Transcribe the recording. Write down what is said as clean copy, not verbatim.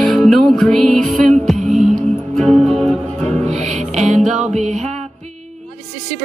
No grief and pain, and I'll be happy. Obviously super.